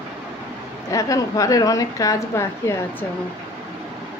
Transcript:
এখন ঘরের অনেক কাজ বাকি আছে আমার।